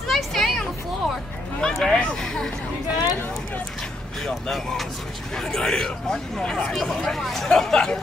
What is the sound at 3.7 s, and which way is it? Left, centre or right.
Vehicle, centre.